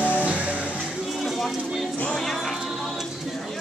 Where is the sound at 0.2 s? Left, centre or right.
Right.